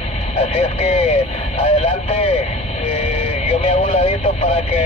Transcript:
Así es que adelante, yo me hago un ladito para que